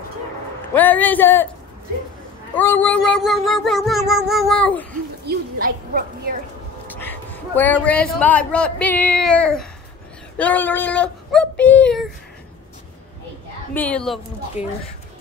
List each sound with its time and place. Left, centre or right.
0.7 s a man's voice: centre
2.5 s a man's voice: centre
5.2 s speech: right
7.0 s a man's voice: centre
13.7 s a man's voice: centre